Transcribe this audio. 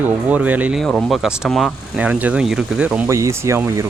ஒவ்வொரு வேலையிலையும் ரொம்ப கஷ்டமாக நிறைஞ்சதும் இருக்குது, ரொம்ப ஈஸியாகவும் இருக்கும்.